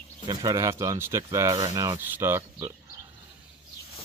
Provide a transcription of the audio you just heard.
Gonna try to have to unstick that. Right now it's stuck, but.